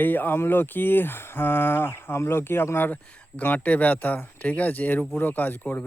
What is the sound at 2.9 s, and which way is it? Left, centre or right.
Speech, left.